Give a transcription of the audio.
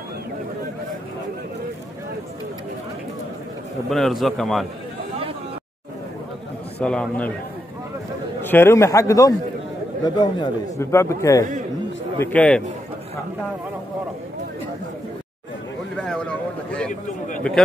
ربنا يرزقك يا معلم. الصلاة على النبي. شاريهم يا حاج دم؟ ببيعهم يا ريس. بتباع بكام؟ بكام؟ قول لي بقى ولا أقول لك إيه؟ بكام؟